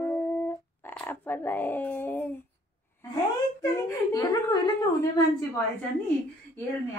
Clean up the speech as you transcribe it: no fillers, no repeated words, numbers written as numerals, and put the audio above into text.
बापरे। हेरेको हेरेको हुने मान्छे भएछ नि, हेर्ने।